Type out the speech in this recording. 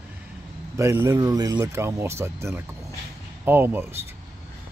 They literally look almost identical. Almost.